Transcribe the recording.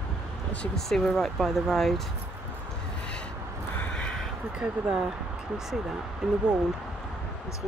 As you can see, we're right by the road. Look over there. Can you see that? In the wall. There's